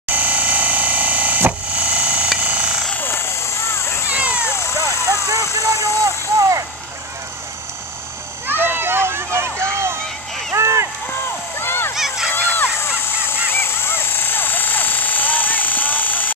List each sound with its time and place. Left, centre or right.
0.1 s a sound: right
3.0 s vehicle: left
4.1 s cat: centre
4.8 s a sound: right
5.9 s speech: right
8.5 s a sound: right
11.6 s fowl: left
11.9 s fowl: centre
12.3 s crow: left